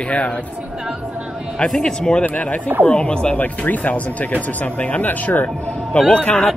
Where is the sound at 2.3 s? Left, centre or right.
Left.